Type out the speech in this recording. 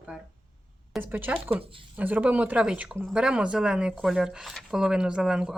Спочатку зробимо травичку. Беремо зелений колір, половину зеленого.